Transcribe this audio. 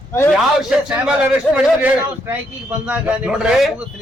ಯಾವ ಸೆಕ್ಷನ್ ಮೇಲೆ ಅರೆಸ್ಟ್ ಮಾಡಿದ್ರಿ ಹೇಳಿ. ನಾವು ಸ್ಟ್ರೈಕಿಗೆ ಬಂದಾಗ ನೋಡ್ರಿ.